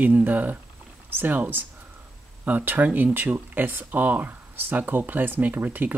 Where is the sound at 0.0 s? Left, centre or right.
Right.